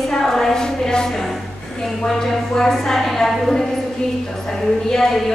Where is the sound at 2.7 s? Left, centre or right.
Centre.